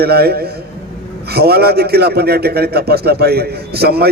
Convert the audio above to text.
आहे. हवाला देखील आपण या ठिकाणी तपासला पाहिजे.